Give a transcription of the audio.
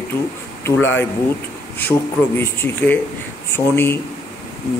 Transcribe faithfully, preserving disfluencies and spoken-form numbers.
তুলায় বুধ, শুক্র বৃশ্চিকে, শনি।